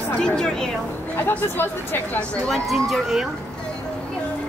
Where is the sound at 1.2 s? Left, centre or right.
Left.